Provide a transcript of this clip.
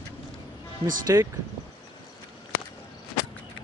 Mistake.